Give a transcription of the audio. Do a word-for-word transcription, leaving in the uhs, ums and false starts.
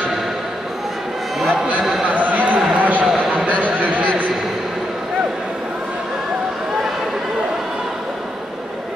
E o atleta Tarcísio Rocha, da Nordeste Jiu-Jitsu.